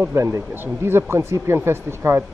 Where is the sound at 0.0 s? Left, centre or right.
Right.